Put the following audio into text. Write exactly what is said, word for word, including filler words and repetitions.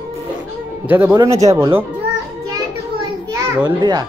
जय तो बोलो ना, जय बोलो। जय तो बोल दिया, बोल दिया।